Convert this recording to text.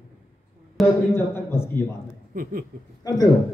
नौकरी जब तक बस की ये बात है, करते रहो।